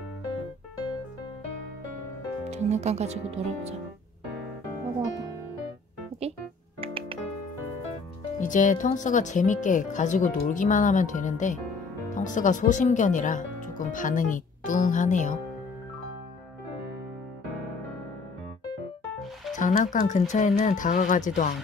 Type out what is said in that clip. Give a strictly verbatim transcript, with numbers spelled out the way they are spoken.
장난감 가지고 놀아보자. 여보 와봐. 여기. 이제 텅스가 재밌게 가지고 놀기만 하면 되는데 텅스가 소심견이라 조금 반응이 뚱하네요. 장난감 근처에는 다가가지도 않고.